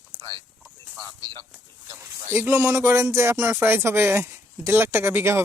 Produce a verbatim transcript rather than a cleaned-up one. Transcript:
Price হবে বা বিঘা প্রতি কেমন প্রাইস? এগুলো মনে করেন যে আপনার প্রাইস হবে দেড় লাখ টাকা বিঘা হবে।